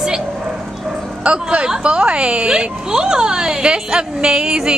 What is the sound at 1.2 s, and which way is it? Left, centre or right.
A woman's voice, right.